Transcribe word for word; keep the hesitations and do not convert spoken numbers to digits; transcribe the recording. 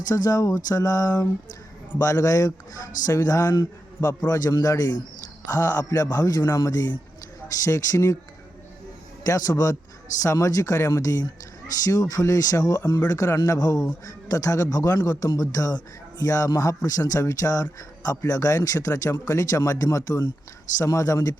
जाऊ चला. बालगायक संविधान बापूराव जमदाडे हा आपल्या भावी जीवनामध्ये शैक्षणिक, त्यासोबत सामाजिक कार्यामध्ये शिव, फुले, शाहू, आंबेडकर, अण्णाभाऊ, तथागत भगवान गौतम बुद्ध या महापुरुषांचा विचार आपल्या गायन क्षेत्राच्या कलेच्या माध्यमातून समाजामध्ये.